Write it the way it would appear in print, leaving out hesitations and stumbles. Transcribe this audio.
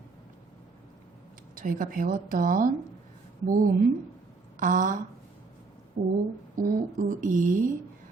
저희가 배웠던 모음 아, 오, 우, 으, 이.